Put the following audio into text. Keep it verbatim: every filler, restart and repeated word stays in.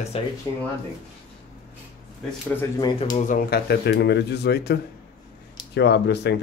Certinho lá dentro. Nesse procedimento eu vou usar um catéter número dezoito, que eu abro sempre.